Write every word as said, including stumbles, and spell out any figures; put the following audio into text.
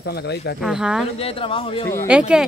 Ajá. Un día de trabajo, viejo. Sí. Es que...